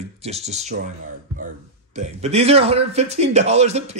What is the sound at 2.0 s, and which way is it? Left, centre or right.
Speech, right.